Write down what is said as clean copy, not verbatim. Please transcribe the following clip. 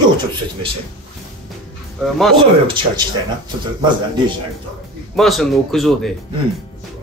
今日ちょっと説明して。マンション岡部の口から聞きたいな。ちょっとまずはリュウジじゃなくて。マンションの屋上で。うん。